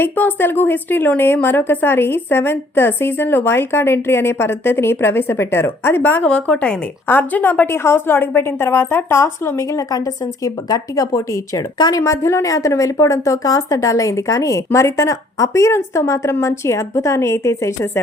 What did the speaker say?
Big boss Telugu హిస్టరీలోనే మరొకసారి 7th season లో wild card entry అనే పద్ధతిని ప్రవేశపెట్టారు. అది బాగా వర్కౌట్ అయింది. అర్జున్ అంబటి హౌస్ లో అడుగుపెట్టిన తర్వాత టాస్క్ లో మిగిలిన కంటెస్టెంట్స్ కి గట్టిగా పోటీ ఇచ్చాడు. కానీ మధ్యలోనే అతను వెళ్ళిపోవడంతో కాస్త డల్ అయింది. కానీ మరి తన అపీరెన్స్ తో మాత్రం మంచి అద్భుతాన్ని అయితే చేసేసాడు.